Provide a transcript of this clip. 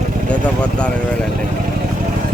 జత 14,000 అండి.